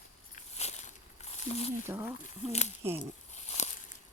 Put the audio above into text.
บ่มีดอก มันแห้ง